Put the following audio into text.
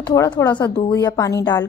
थोड़ा थोड़ा सा दूध या पानी डाल।